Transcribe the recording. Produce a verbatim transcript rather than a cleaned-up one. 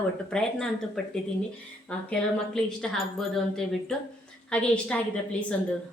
ಒಟ್ಟು ಪ್ರಯತ್ನ ಅಂತೂ ಪಟ್ಟಿದ್ದೀನಿ. ಕೆಲವು ಮಕ್ಕಳಿಗೆ ಇಷ್ಟ ಆಗ್ಬೋದು ಅಂತ ಬಿಟ್ಟು. ಹಾಗೆ ಇಷ್ಟ ಆಗಿದ್ರೆ ಪ್ಲೀಸ್ ಒಂದು.